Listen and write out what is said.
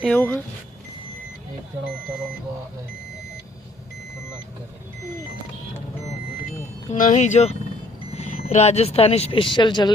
એવું હે? એક જણો ઉતારવાનું તો આવે કલાક કરે. નહીં, જો રાજસ્થાની સ્પેશિયલ.